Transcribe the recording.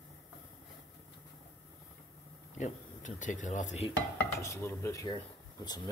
Yep, I'm going to take that off the heat just a little bit here. Put some